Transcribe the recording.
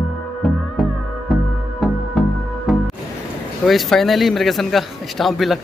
तो इस finally immigration का स्टाम्प भी लग